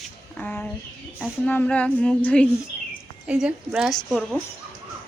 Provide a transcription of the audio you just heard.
আর এখনও আমরা মুখ ধুইনি, এই যে ব্রাশ করব।